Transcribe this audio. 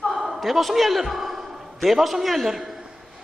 Det är vad som gäller. Det är vad som gäller.